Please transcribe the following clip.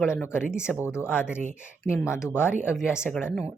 ಖರೀದಿಸಬಹುದು, ಆದರೆ ನಿಮ್ಮ ದುಬಾರಿ ಹವ್ಯಾಸಗಳನ್ನು.